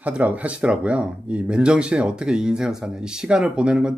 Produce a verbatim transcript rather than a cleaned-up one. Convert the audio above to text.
하더라, 하시더라고요. 이 맨정신에 어떻게 이 인생을 사냐. 이 시간을 보내는 건.